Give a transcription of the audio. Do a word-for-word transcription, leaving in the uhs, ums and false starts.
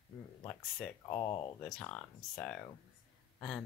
like sick all the time. So, um,